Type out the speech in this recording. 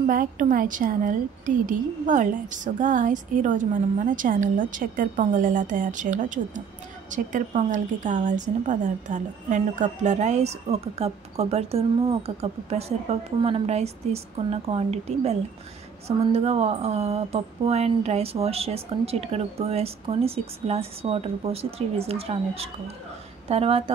Back to my channel TD world life. So guys, ఈరోజు మనం మన ఛానల్లో చక్కెర పొంగల్ ఎలా తయారు చేయాలో చూద్దాం. చక్కెర పొంగల్కి కావాల్సిన పదార్థాలు: 2 కప్పుల రైస్, 1 కప్పు కొబ్బరి తురుము, 1 కప్పు పెసరపప్పు, మనం రైస్ తీసుకున్న క్వాంటిటీ బెల్లం. సో ముందుగా పప్పు and rice wash చేసుకొని చిటికెడు ఉప్పు వేసుకొని 6 గ్లాసెస్ వాటర్ పోసి 3 విజిల్స్ రానిచ్చుకోవాలి. తర్వాత